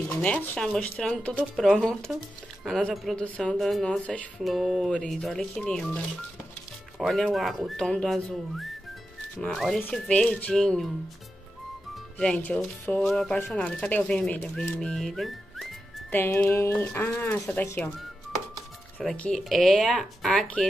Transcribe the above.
Né? Está mostrando tudo pronto. A nossa produção das nossas flores. Olha que linda. Olha o tom do azul. Olha esse verdinho. Gente, eu sou apaixonada. Cadê o vermelho? Vermelho. Tem... Ah, essa daqui, ó. Essa daqui é a que